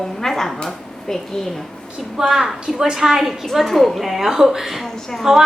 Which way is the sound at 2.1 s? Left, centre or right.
Centre.